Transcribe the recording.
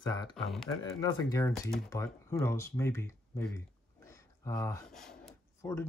That and nothing guaranteed, but who knows? Maybe, maybe. 4 to